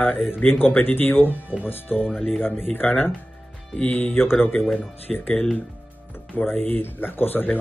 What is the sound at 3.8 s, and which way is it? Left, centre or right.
Speech, left.